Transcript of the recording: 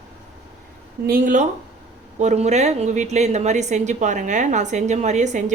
நீங்களும் ஒரு முறை உங்கள் வீட்டில் இந்த மாதிரி செஞ்சு பாருங்கள். நான் செஞ்ச மாதிரியே செஞ்சு.